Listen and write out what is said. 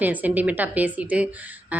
சென்டிமெண்ட்டாக பேசிட்டு.